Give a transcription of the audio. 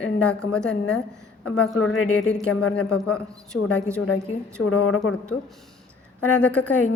ഉണ്ടാക്കുമ്പോൾ തന്നെ മക്കളോട് റെഡിയായിട്ട് ഇരിക്കാൻ പറഞ്ഞപ്പോൾ ചൂടാക്കി ചൂടാക്കി ചൂടോടെ കൊടുത്തു. അങ്ങനെ അതൊക്കെ കഴിഞ്ഞ്.